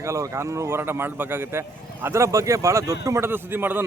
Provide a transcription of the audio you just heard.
ಅವ್ರು ಕಾನೂನು ಹೋರಾಟ ಮಾಡಬೇಕಾಗುತ್ತೆ. ಅದರ ಬಗ್ಗೆ ಭಾಳ ದೊಡ್ಡ ಮಟ್ಟದ ಸುದ್ದಿ ಮಾಡೋದು.